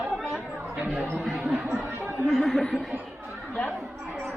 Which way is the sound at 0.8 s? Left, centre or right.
Right.